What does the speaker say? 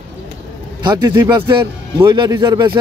33% মহিলা রিজার্ভেশন।